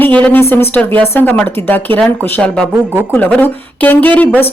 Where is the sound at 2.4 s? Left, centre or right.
Left.